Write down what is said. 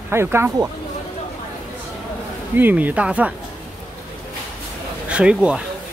还有干货，玉米、大蒜、水果。